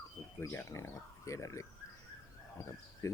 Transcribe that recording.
ตัวอย่างเนี่ยนะครับประแจดัดเหล็ก นะครับซึ่ง